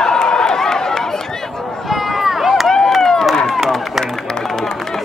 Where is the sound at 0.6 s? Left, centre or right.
Centre.